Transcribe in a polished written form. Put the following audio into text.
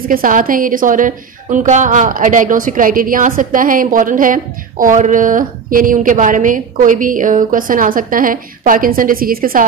के साथ हैं ये डिसऑर्डर, उनका डायग्नोस्टिक क्राइटेरिया आ सकता है, इंपॉर्टेंट है, और यानी उनके बारे में कोई भी क्वेश्चन आ सकता है पार्किंसन डिसीज़ के साथ।